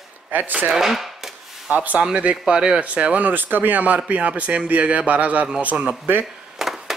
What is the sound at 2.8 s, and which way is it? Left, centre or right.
A man's voice, right.